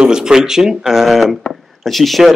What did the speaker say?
Was preaching, and she shared.